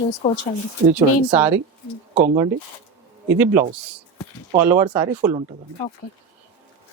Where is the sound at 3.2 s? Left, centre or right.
Centre.